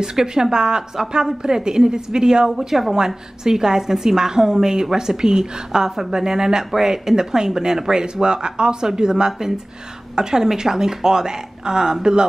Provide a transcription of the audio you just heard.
Description box. I'll probably put it at the end of this video, whichever one, so you guys can see my homemade recipe for banana nut bread and the plain banana bread as well. I also do the muffins. I'll try to make sure I link all that below.